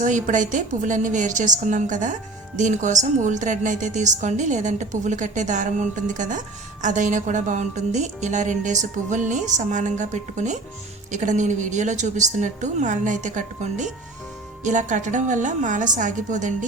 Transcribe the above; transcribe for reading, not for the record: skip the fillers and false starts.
So ఇప్పుడైతే పువ్వులన్నీ వేరు చేసుకున్నాం కదా, దీనికోసం వూల్ థ్రెడ్ని అయితే తీసుకోండి, లేదంటే పువ్వులు కట్టే దారం ఉంటుంది కదా, అదైనా కూడా బాగుంటుంది. ఇలా రెండేసి పువ్వుల్ని సమానంగా పెట్టుకుని ఇక్కడ నేను వీడియోలో చూపిస్తున్నట్టు మాలను అయితే కట్టుకోండి. ఇలా కట్టడం వల్ల మాల సాగిపోదండి.